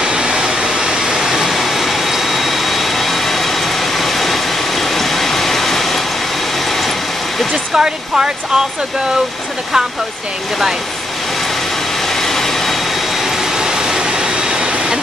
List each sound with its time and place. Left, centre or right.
0.0 s vehicle: centre
7.5 s speech: centre
12.1 s vehicle: centre
13.2 s vehicle: centre